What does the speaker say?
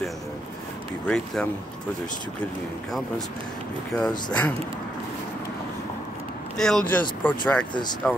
Stand there and berate them for their stupidity and incompetence, because it'll just protract this.